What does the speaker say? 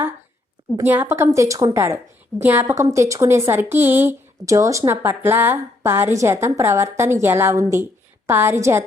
జ్ఞాపకం తెచ్చుకుంటాడు. జ్ఞాపకం తెచ్చుకునేసరికి జ్యోత్స్న పట్ల పారిజాతం ప్రవర్తన ఎలా ఉంది, పారిజాతం.